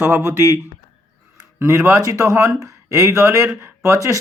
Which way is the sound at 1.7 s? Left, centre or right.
Right.